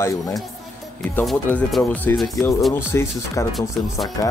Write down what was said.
né? Então vou trazer pra vocês aqui, eu não sei se os caras estão sendo sacados.